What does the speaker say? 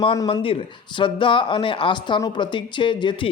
મંદિર શ્રદ્ધા અને આસ્થાનું પ્રતીક છે, જેથી.